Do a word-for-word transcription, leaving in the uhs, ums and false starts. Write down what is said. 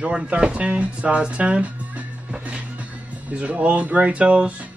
Jordan thirteen, size ten. These are the old gray toes.